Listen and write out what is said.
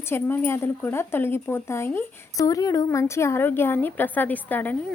చర్మ వ్యాధులు కూడా తొలగిపోతాయి. సూర్యుడు మంచి ఆరోగ్యాన్ని ప్రసాదిస్తాడని.